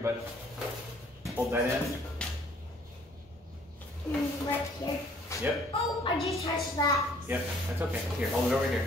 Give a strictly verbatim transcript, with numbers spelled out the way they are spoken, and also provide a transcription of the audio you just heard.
But hold that end. Mm, right here. Yep. Oh, I just touched that. Yep, that's okay. Here, hold it over here.